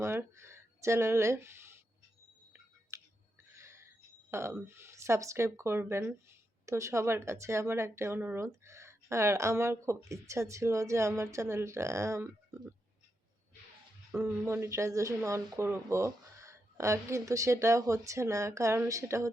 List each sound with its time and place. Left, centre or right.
0.0 s speech: right
2.9 s a sound: right
4.3 s speech: right
6.7 s a woman's voice: right
14.1 s speech: centre
14.4 s a woman's voice: right